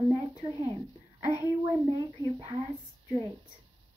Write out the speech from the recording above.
Commit to him, and he will make your path straight.